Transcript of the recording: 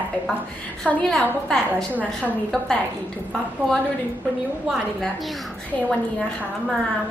ไปปะครั้งที่แล้วก็แปะแล้วใช่ไหมครั้งนี้ก็แปะอีกถูกปะเพราะว่าดูดิวันนี้หวานอีกแล้วโอเควันนี้นะคะมา